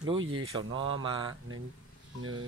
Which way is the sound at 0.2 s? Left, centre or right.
Right.